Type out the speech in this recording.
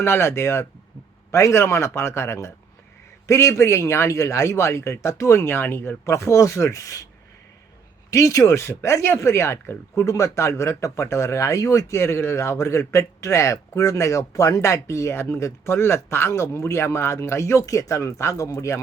அது பயங்கரமான பணக்காரங்க, பெரிய பெரிய ஞானிகள், அறிவாளிகள், தத்துவ ஞானிகள், ப்ரொஃபஸர்ஸ், டீச்சர்ஸ், பெரிய பெரிய ஆட்கள், குடும்பத்தால் விரட்டப்பட்டவர்கள், அயோக்கியர்கள், அவர்கள் பெற்ற குழந்தைங்க, பொண்டாட்டி, அதுங்க தொல்லை தாங்க முடியாமல், அதுங்க அயோக்கியத்தனம் தாங்க முடியாமல்.